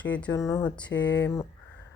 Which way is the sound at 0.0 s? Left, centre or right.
Centre.